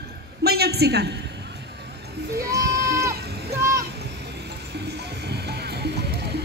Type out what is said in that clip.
Menyaksikan. Siap, gerak.